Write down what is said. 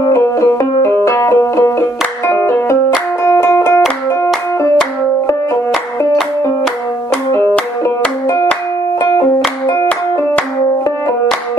(no speech)